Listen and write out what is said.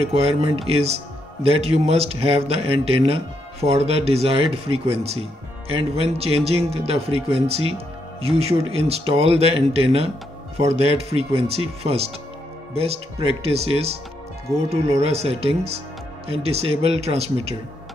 Requirement is that you must have the antenna for the desired frequency, and when changing the frequency, you should install the antenna for that frequency first. Best practice is go to LoRa settings and disable transmitter.